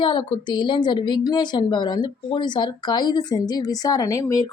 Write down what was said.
குத்தி இளைஞர் விக்னேஷ் என்பவர் வந்து போலீசார் கைது செஞ்சு விசாரணை மேற்கொண்டு.